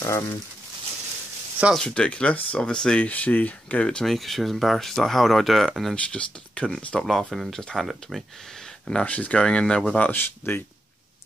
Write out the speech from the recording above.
So that's ridiculous. Obviously, she gave it to me because she was embarrassed. She's like, how do I do it? And then she just couldn't stop laughing and just handed it to me. And now she's going in there without the